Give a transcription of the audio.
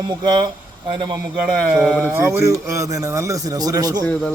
മമ്മൂക്ക, അതിന്റെ മമ്മൂക്കയുടെ ആ ഒരു നല്ലൊരു സിനിമ. സുരേഷ്.